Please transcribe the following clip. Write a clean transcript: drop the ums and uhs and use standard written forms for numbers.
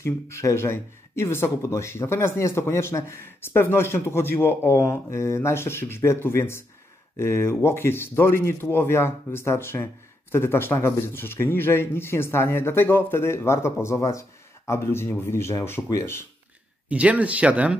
Szerzej i wysoko podnosić. Natomiast nie jest to konieczne. Z pewnością tu chodziło o najszerszy grzbiet, więc łokieć do linii tułowia wystarczy. Wtedy ta sztanga będzie troszeczkę niżej, nic się nie stanie. Dlatego wtedy warto pauzować, aby ludzie nie mówili, że oszukujesz. Idziemy z siadem.